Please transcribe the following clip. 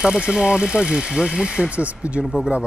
Acaba sendo uma ordem pra gente. Durante muito tempo vocês pediram pra eu gravar.